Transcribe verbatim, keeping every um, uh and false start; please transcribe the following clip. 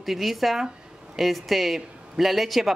Utiliza este, la leche evaporada.